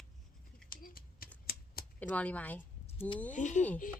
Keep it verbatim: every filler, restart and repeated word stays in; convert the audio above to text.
เป็นวอลลีไหมนี่